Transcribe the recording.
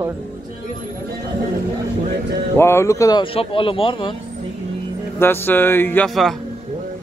Wow, look at that shop Alamar, man. That's Jaffa.